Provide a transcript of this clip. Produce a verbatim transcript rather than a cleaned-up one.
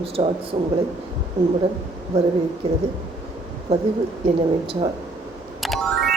Starts உங்களை அன்புடன் வரவேற்கிறது. பதிவு என்னவென்றால்.